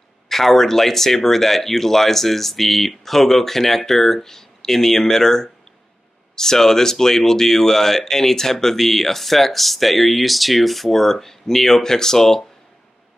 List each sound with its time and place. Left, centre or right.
0.3 s speech: centre